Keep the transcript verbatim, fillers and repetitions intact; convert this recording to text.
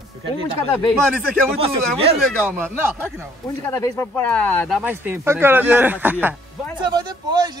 Um de cada vez. Mano, isso aqui é muito, é muito legal, mano. Não, claro que não. Um de cada vez pra, pra dar mais tempo, né? A cara dele. Vai, Você vai depois.